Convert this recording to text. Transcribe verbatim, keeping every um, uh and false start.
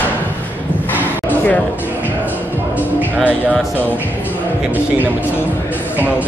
Yeah. All right, y'all, so hit machine number two. Come on.